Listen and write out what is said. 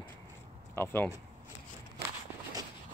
I'll film.